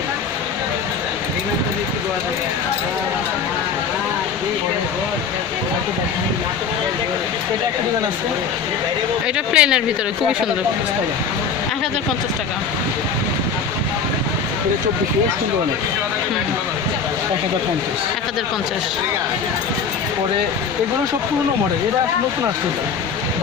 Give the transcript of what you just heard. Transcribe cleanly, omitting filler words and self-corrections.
এটা একটা ডিজাইন আছে, এটা প্লেনের ভিতরে খুবই সুন্দর। 1050 টাকা। এটা 24 সুন্দর অনেক। 1050। 1050। পরে এগুলো সব পুরোনো মডেল, এটা নতুন আসছে। এটা।